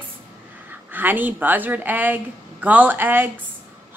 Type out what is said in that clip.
Honey buzzard egg, gull eggs,